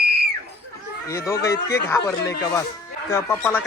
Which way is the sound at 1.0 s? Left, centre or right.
Centre.